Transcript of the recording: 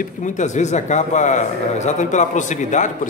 Que muitas vezes acaba, exatamente pela proximidade, por